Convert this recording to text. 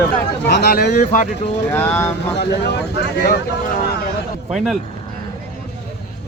42. Final.